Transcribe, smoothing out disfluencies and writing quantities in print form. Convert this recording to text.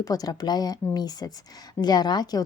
Потрапляє місяць. Для раків.